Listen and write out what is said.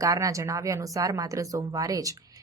સરકારના જણાવ્યા અનુસાર માત્ર સોમવારે જ.